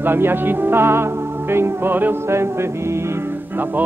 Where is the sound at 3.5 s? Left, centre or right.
Right.